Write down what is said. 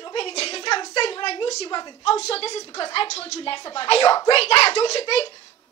Penny to be this kind of saint when I knew she wasn't. Oh, so this is because I told you less about And you're a great liar, don't you think?